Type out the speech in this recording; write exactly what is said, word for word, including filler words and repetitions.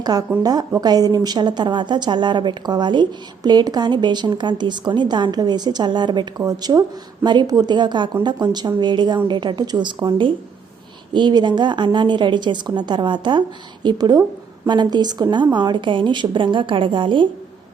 కాకుండా ఒక ఐదు నిమిషాల తర్వాత చల్లారబెట్టుకోవాలి. ప్లేట్ కానీ బేషన్ కానీ తీసుకొని దాంట్లో వేసి చల్లారబెట్టుకోవచ్చు. మరీ పూర్తిగా కాకుండా కొంచెం వేడిగా ఉండేటట్టు చూసుకోండి. ఈ విధంగా అన్నాన్ని రెడీ చేసుకున్న తర్వాత ఇప్పుడు మనం తీసుకున్న మామిడికాయని శుభ్రంగా కడగాలి.